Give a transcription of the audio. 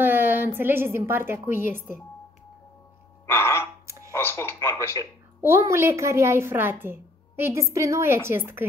Înțelegeți din partea cui este. Aha, ascult cu mare plăcere. Omule care ai frate, e despre noi acest cântec.